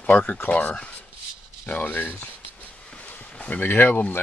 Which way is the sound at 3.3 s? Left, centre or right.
Left.